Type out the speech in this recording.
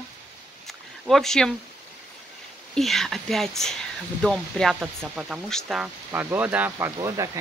В общем, и опять в дом прятаться, потому что погода, погода,